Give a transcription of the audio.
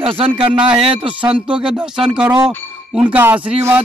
दर्शन करना है तो संतों के दर्शन करो, उनका आशीर्वाद।